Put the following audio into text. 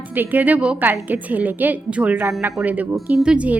রেখে দেবো, কালকে ছেলেকে ঝোল রান্না করে দেবো। কিন্তু যে